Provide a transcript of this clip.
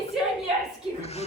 Пенсіонерських.